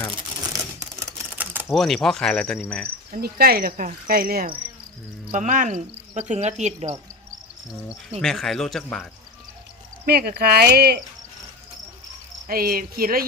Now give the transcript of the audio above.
ครับ โอ้อันนี้พ่อขายอะไรตัวนี้แม่ อันนี้ใกล้แล้วค่ะ ใกล้แล้ว ประมาณบ่ถึงอาทิตย์ดอก โอ้แม่ขายโลจักบาท แม่ก็ขาย ไอ้ขีดละ